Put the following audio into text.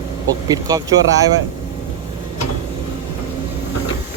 ปกปิดความชั่วร้ายไว้